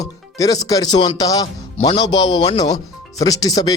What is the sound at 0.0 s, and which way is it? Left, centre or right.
Speech, centre.